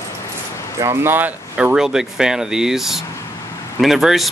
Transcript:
I'm not a real big fan of these. I mean, they're very